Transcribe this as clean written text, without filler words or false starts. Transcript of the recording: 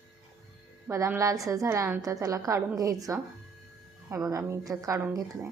बदाम लालसर झाल्यानंतर त्याला काढून घ्यायचं. हे बघा, मी इथं काढून घेतलं आहे.